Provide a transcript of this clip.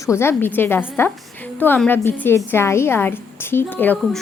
সোজা বিচের রাস্তা। তো আমরা বিচে যাই আর ঠিক এরকম।